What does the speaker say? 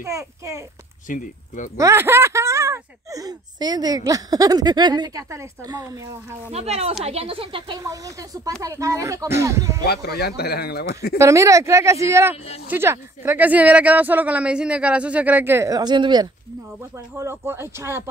Que Cindy, Cindy, claro. Que hasta el estómago me ha bajado. No, pero, o sea, ya no siento que hay movimiento en su panza que cada vez que comía. Cuatro llantas eran en la Pero mira, cree que si hubiera, chucha, cree que si hubiera quedado solo con la medicina de cara sucia, cree que así anduviera. No, pues por eso loco, echada.